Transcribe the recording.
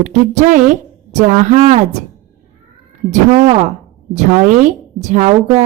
জয়ে জাহাজ। ঝ, ঝয়ে ঝাউ।